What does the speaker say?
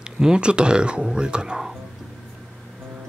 もうちょっと早い方がいいかな。